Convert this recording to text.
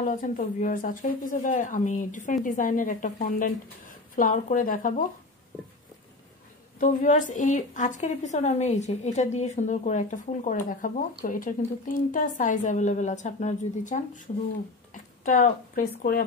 ভালো আছেন। তো ভিউয়ার্স, আজকের এপিসোডে আমি ডিফারেন্ট ডিজাইনের একটা ফন্ডেন্ট ফ্লাওয়ার করে দেখাবো। তো ভিউয়ার্স, এই আজকের এপিসোড আমি এই যে এটা দিয়ে সুন্দর করে একটা ফুল করে দেখাবো। তো এটা কিন্তু তিনটা সাইজ অ্যাভেলেবেল আছে, আপনারা যদি চান শুধু একটা প্রেস করে।